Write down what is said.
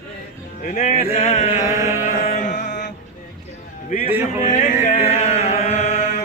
אליך ויחונך.